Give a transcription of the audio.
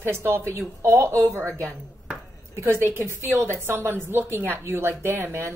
Pissed off at you all over again. Because they can feel that someone's looking at you like, damn, man,